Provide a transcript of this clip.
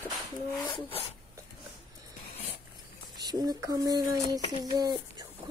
Şimdi kamerayı size çok